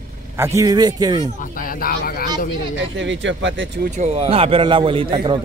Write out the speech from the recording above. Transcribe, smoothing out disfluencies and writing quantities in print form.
Aquí vivís, Kevin. Hasta allá andaba vagando, mire. Este bicho es patechucho, va. No, pero la abuelita creo que.